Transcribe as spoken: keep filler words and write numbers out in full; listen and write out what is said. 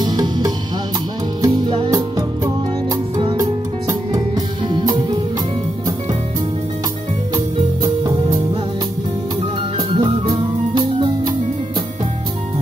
I might be like the morning sun to you. I might be like the velvet moon.